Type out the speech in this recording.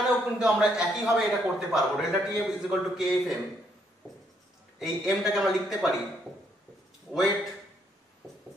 এখানেও কিন্তু আমরা একইভাবে এটা করতে পারবো। Delta T F is equal to K F M, এই এমটাকে আমরা লিখতে পারি ওয়েট।